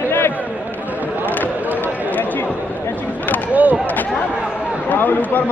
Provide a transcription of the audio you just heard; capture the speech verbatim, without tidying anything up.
राहुल ऊपर।